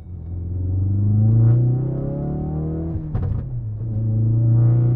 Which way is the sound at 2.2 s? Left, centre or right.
Left.